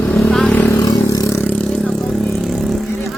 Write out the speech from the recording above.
ताकि।